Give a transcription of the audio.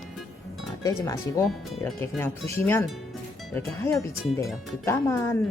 떼지 마시고 이렇게 그냥 두시면 이렇게 하엽이 진대요. 그 까만.